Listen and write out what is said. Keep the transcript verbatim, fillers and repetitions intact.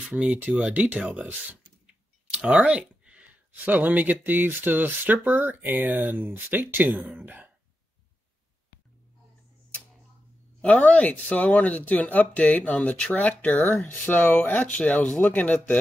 For me to uh, detail this. All right, so let me get these to the stripper and stay tuned. All right, so I wanted to do an update on the tractor. So actually I was looking at this.